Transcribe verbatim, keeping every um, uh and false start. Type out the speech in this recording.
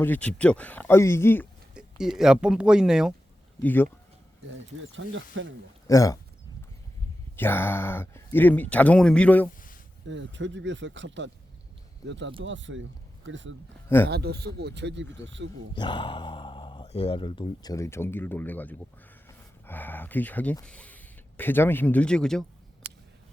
직접. 아유, 이게 이- 야, 펌프가 있네요. 이게. 예, 이게 장작 패는 거. 야, 야, 이래 미- 자동으로 밀어요? 예, 저 집에서 갖다 여기다 놓았어요. 그래서 예. 나도 쓰고 저 집에도 쓰고. 야, 에어를 돌, 저래 전기를 돌려가지고. 아, 그게 하긴 폐자면 힘들지, 그죠?